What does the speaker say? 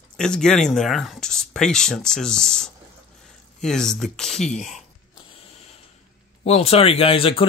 It's getting there. Just patience is the key. Well, sorry guys, I couldn't.